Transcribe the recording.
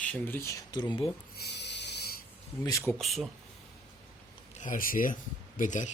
Şimdilik durum bu. Mis kokusu her şeye bedel.